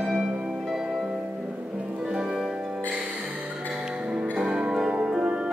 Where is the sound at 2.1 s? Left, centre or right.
Centre.